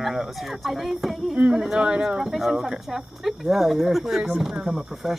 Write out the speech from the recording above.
That was here tonight? I didn't say he's gonna change his No, I don't. Oh, profession from okay. chef. Yeah, you're Where is he from? become a professional.